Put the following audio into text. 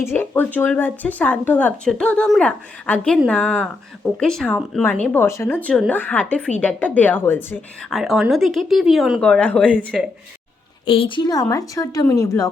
যে ও চুল বাঁধছে, শান্ত ভাবছো তো তোমরা? আগে না, ওকে মানে বসানোর জন্য হাতে ফিডারটা দেওয়া হয়েছে, আর অন্যদিকে টিভি অন করা হয়েছে। এই ছিল আমার ছোট্ট মিনি ব্লগ।